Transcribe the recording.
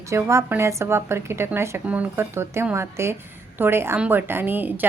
जेव्हा आपण याचा वापर कीटकनाशक म्हणून करतो तेव्हा ते थोडे आंबट आणि